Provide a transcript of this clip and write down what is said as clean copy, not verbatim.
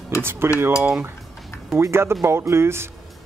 It's pretty long. We got the bolt loose.